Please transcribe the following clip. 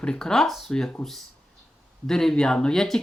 Прикрасу якусь дерев'яну. Я тільки